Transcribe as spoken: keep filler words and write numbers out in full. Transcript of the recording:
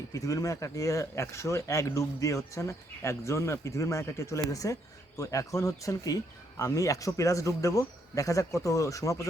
পৃথিবীর মায়া কাটিয়ে একশো এক ডুব দিয়ে হচ্ছেন একজন পৃথিবীর মায়া কাটিয়ে চলে গেছে। তো এখন হচ্ছেন কি আমি একশো প্লাস ডুব দেবো, দেখা যাক কত সময় পর্যন্ত।